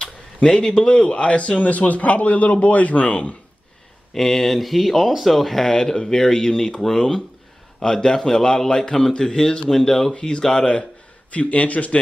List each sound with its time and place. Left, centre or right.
0.0 s speech: centre
4.1 s speech: centre
10.1 s speech: left
11.3 s speech: left